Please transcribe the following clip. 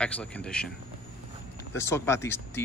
Excellent condition. Let's talk about these